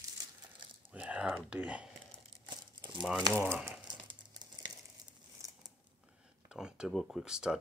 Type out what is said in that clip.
We have the manual, turntable quick start.